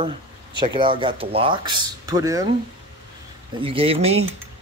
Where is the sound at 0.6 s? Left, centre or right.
Centre.